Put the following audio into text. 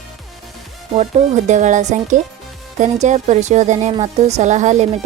ಒಟ್ಟು ಹುದ್ದೆಗಳ ಸಂಖ್ಯೆ: ಖನಿಜ ಪರಿಶೋಧನೆ ಮತ್ತು ಸಲಹಾ ಲಿಮಿಟೆಡ್.